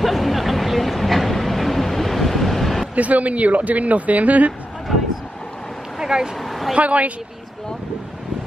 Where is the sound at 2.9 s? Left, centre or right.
Right.